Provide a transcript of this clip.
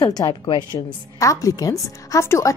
Type questions. Applicants have to